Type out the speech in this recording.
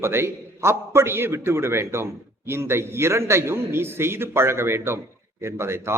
அப்படியே விட்டுவிட வேண்டும். இந்த இரண்டையும் நீ செய்து பழக வேண்டும் என்பதை.